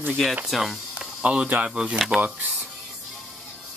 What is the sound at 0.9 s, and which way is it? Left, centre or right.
Speech, centre.